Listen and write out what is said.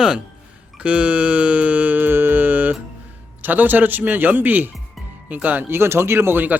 그 자동차로 치면 연비, 그러니까 이건 전기를 먹으니까.